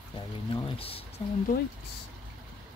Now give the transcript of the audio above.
Very nice. Someone blinks.